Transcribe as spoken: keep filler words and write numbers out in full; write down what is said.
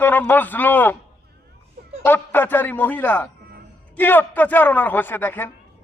মজলুম অত্যাচারী মহিলা, কি অত্যাচার ওনার হয়েছে দেখেন।